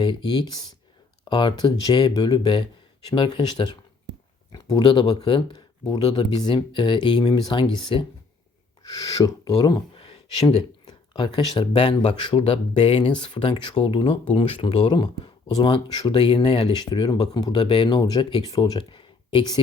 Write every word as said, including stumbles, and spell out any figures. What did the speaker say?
X artı C bölü B. Şimdi arkadaşlar, burada da bakın. Burada da bizim e, eğimimiz hangisi? Şu. Doğru mu? Şimdi arkadaşlar, ben bak şurada B'nin sıfırdan küçük olduğunu bulmuştum. Doğru mu? O zaman şurada yerine yerleştiriyorum. Bakın, burada B ne olacak? Eksi olacak. Eksi.